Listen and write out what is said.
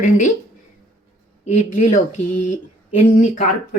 చూడండి, ఇడ్లీలోకి ఎన్ని కారపొడి.